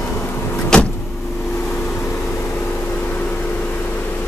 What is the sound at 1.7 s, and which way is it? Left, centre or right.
Vehicle, left.